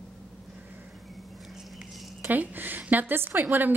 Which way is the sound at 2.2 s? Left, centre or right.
Right.